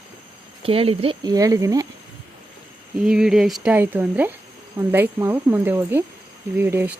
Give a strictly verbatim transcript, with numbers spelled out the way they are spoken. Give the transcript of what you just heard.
ಕೇಳಿದ್ರಿ, ಹೇಳಿದ್ದೀನಿ. ಈ ವಿಡಿಯೋ ಇಷ್ಟ ಆಯಿತು ಅಂದರೆ ಒಂದು ಲೈಕ್ ಮಾಡ್ಬಿಟ್ಟು ಮುಂದೆ ಹೋಗಿ. ಈ ವಿಡಿಯೋ ಇಷ್ಟ.